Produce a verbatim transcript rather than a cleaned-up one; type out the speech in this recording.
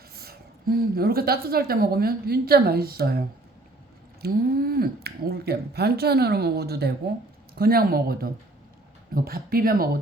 음, 이렇게 따뜻할 때 먹으면 진짜 맛있어요. 음, 이렇게 반찬으로 먹어도 되고 그냥 먹어도, 밥 비벼 먹어도.